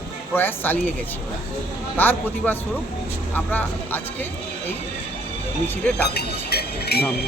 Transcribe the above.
প্রয়াস চালিয়ে গেছে ওরা। তার প্রতিবাদ স্বরূপ আমরা আজকে এই মিছিলে ডাক দিয়েছি।